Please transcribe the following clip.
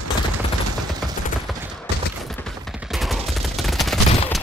(no speech)